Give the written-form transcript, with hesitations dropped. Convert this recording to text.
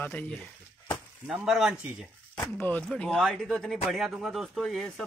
बात है, ये नंबर 1 चीज है, बहुत बढ़िया। क्वालिटी तो इतनी बढ़िया दूंगा दोस्तों, ये सब।